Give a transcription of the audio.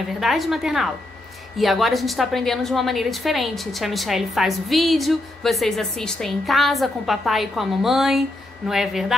É verdade, maternal? E agora a gente está aprendendo de uma maneira diferente. Tia Michele faz o vídeo, vocês assistem em casa com o papai e com a mamãe, não é verdade?